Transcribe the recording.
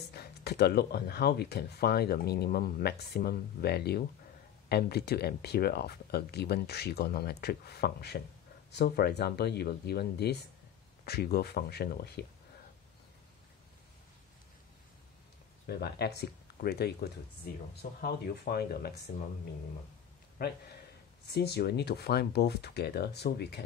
Take a look on how we can find the minimum, maximum value, amplitude and period of a given trigonometric function. So for example, you were given this trigo function over here, whereby x is greater or equal to 0. So how do you find the maximum, minimum, right? Since you will need to find both together, so we can